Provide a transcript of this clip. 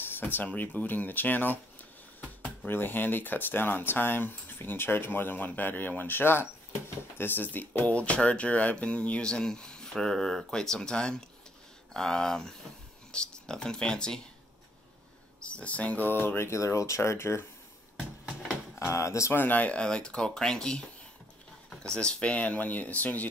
Since I'm rebooting the channel, really handy, cuts down on time if you can charge more than one battery at one shot. This is the old charger I've been using for quite some time. It's nothing fancy. It's a single regular old charger. This one I like to call Cranky, because this fan, as soon as you